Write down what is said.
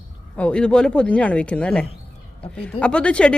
ഓ, ഇതുപോലെ പൊതിഞ്ഞാണ് വെക്കുന്നത് അല്ലേ? അപ്പോൾ ഇത് ചെടി.